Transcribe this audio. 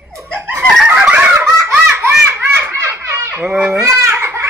Ano?